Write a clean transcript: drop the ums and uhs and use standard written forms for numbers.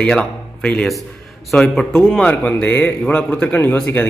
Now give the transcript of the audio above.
செய்யலாம் failures. So இப்போ 2 mark வந்து இவ்வளோ கொடுத்துருக்கேன்னு யோசிக்காதீங்க.